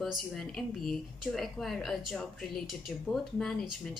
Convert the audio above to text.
Pursue an MBA to acquire a job related to both management